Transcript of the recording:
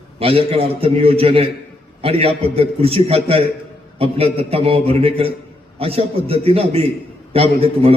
माझ्याकडे अर्थनियोजन आहे आणि या पद्धत कृषी खातं आहे आपलं दत्तामामा भरणेकडे. अशा पद्धतीनं आम्ही त्यामध्ये तुम्हाला.